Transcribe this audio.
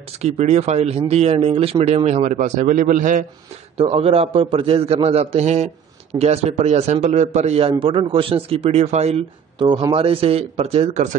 की PDF file Hindi and English medium में हमारे पास अवेलेबल है। तो अगर आप परचेज करना चाहते हैं गैस पेपर या सैम्पल पेपर या इम्पोर्टेंट क्वेश्चंस की PDF file, तो हमारे से परचेज कर सकते।